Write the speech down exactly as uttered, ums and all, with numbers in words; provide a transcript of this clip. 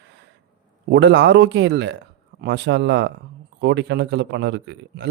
உடல் ஆரோக்கியம் இல்லை, மாஷா அல்லாஹ் கோடிக்கணக்கில் பணம் இருக்குது.